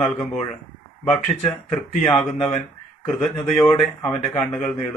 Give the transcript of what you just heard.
നൽകുമ്പോൾ ഭക്ഷിച്ച് തൃപ്തിയാകുന്നവൻ കൃതജ്ഞതയോടെ അവന്റെ കണ്ണുകൾ നീളുന്നു.